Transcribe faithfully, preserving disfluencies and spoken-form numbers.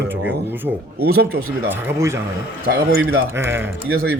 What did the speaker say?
쪽에 우솝. 우솝 좋습니다. 작아 보이잖아요. 작아 보입니다. 네. 이 녀석이.